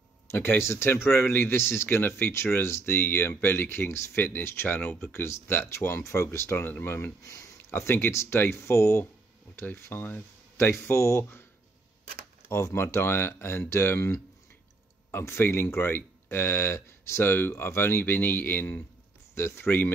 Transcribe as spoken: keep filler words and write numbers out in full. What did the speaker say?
Okay, so temporarily this is gonna feature as the um, Belly Kings Fitness channel because that's what I'm focused on at the moment. I think it's day four or day five, day four of my diet, and um, I'm feeling great. Uh, so I've only been eating the three